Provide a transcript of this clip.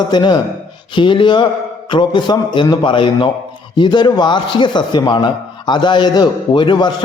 ത്തിന് ഹീലിയോട്രോപിസം എന്ന് പറയുന്നു. ഇതൊരു വാർഷിക സസ്യമാണ്. അതായത് ഒരു വർഷം.